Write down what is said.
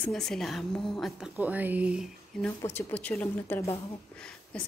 Nga sila amo at ako ay, putyo-putyo lang na trabaho. Kasi